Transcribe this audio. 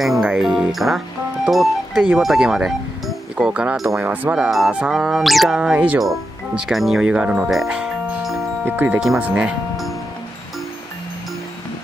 店街かな、通って湯畑まで行こうかなと思います。まだ3時間以上時間に余裕があるので、ゆっくりできますね。